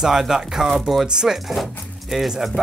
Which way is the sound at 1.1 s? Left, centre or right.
Centre.